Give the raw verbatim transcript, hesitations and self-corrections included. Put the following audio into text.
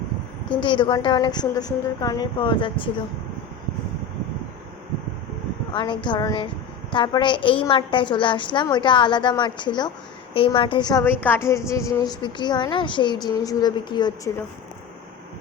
কিন্তু এই দোকানটায় অনেক সুন্দর সুন্দর কানের পাওয়া যাচ্ছিল, অনেক ধরনের। তারপরে এই মাঠটায় চলে আসলাম, ওইটা আলাদা মাঠ ছিল। এই মাঠে সব ওই কাঠের যে জিনিস বিক্রি হয় না, সেই জিনিসগুলো বিক্রি হচ্ছিল।